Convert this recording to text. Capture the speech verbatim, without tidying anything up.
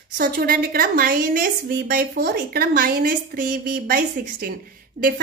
So చూడండి ఇక్కడ minus V by four, ఇక్కడ minus three v by sixteen.